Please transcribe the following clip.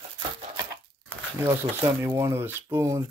He also sent me one of his spoons.